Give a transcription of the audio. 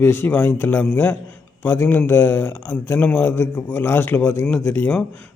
பேசி வாங்கி தரலாமுங்க. பார்த்திங்கன்னா அந்த தென்னை மரத்துக்கு லாஸ்ட்டில் பார்த்திங்கன்னா தெரியும்.